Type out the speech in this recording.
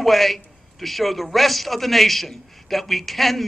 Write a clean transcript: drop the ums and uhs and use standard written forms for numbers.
Way to show the rest of the nation that we can.